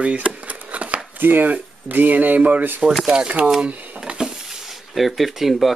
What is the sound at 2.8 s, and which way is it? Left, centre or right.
Speech, right.